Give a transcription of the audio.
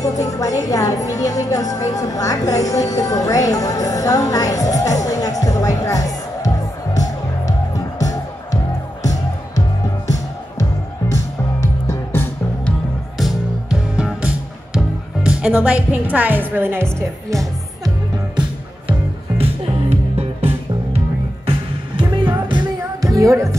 People think wedding, yeah, immediately go straight to black, but I feel like the gray looks so nice, especially next to the white dress. And the light pink tie is really nice too. Yes. Beautiful.